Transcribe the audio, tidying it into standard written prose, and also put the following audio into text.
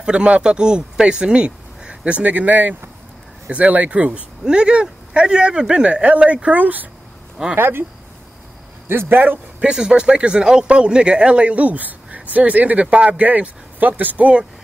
For the motherfucker who facing me. This nigga name is LA Cruz. Nigga, have you ever been to LA Cruz? Have you? This battle, Pistons versus Lakers in 04, nigga, LA lose. Series ended in 5 games. Fuck the score.